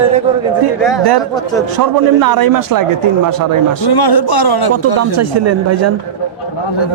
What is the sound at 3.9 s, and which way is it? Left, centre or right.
Speech, left.